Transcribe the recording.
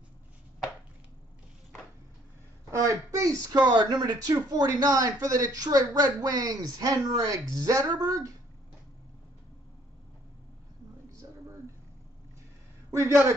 All right, base card number to 249 for the Detroit Red Wings, Henrik Zetterberg. Henrik Zetterberg. We've got a